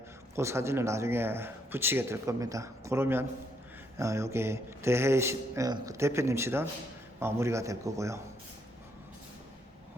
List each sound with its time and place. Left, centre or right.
0.3 s speech: centre